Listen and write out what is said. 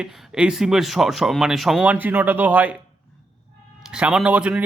এই সিমের মানে সমমান চিহ্নটা তো হয় সামান্য বচনেরই।